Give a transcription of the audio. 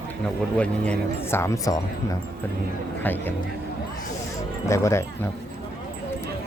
นะอ้วนๆใหญ่ๆนะ32นะครับเพิ่นให้กัน ได้บ่ได้นะครับ